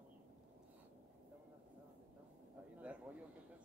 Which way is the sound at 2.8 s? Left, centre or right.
Centre.